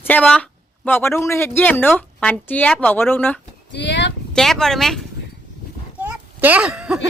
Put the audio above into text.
แซ่บบ่ บอกป้าดุงดู เฮ็ดเยี่ยมดู หวานเจี๊ยบ บอกป้าดุงดู เจี๊ยบ เจี๊ยบบ่ได้ไหม เจี๊ยบ